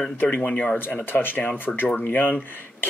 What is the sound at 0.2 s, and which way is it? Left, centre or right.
Speech, left.